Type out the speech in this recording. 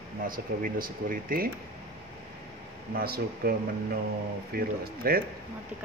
Masuk ke Windows Security, masuk ke menu Firewall Straight.